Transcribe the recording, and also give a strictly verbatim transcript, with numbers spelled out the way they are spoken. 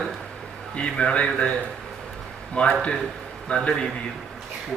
ഈ മേളയുടെ മാറ്റ് നല്ല രീതിയിൽ.